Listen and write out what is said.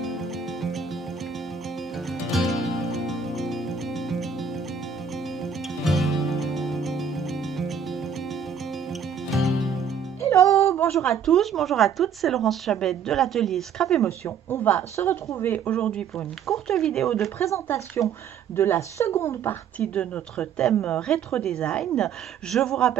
Hello, bonjour à tous, bonjour à toutes, c'est Laurence Chabet de l'atelier Scrap Émotion. On va se retrouver aujourd'hui pour une courte vidéo de présentation de la seconde partie de notre thème rétro design. Je vous rappelle